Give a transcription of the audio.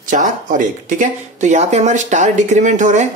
4 और 1, ठीक है। तो यहाँ पे हमारे स्टार डिक्रीमेंट हो रहे हैं।